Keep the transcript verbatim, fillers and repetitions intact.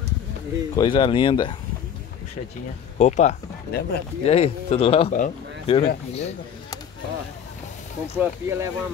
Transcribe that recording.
Coisa linda. Puxadinha. Opa! Lembra? E aí, tudo bom? Bom. Firme? Beleza? Ó, comprou a pia, leva uma.